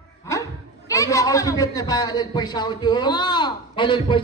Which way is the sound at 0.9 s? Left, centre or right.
Centre.